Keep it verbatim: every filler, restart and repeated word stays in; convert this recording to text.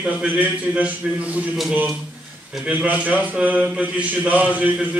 A pedepsei, dar și pentru cugetul lor. Că pentru aceasta plătiți și daje, căci.